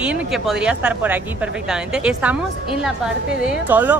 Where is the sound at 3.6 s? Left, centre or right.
Centre.